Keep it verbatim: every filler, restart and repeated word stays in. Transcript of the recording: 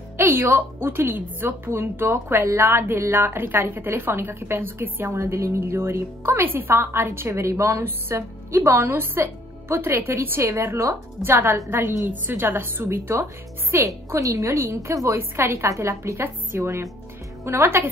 E io utilizzo appunto quella della ricarica telefonica, che penso che sia una delle migliori. Come si fa a ricevere i bonus? I bonus potrete riceverlo già dal, dall'inizio, già da subito, se con il mio link voi scaricate l'applicazione. Una volta che